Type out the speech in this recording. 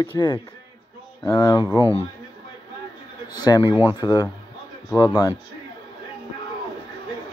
Kick. And then boom. Sami won for the Bloodline.